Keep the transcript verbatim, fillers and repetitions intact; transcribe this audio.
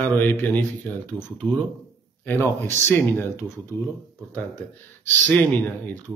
E pianifica il tuo futuro. Eh no, e semina il tuo futuro, importante, semina il tuo